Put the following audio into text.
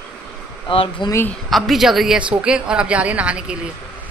और भूमि अब भी जग रही है सो के और अब जा रही है नहाने के लिए।